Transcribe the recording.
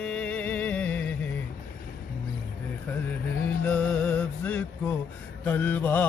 मेरे हर लफ्ज़ को तलवार।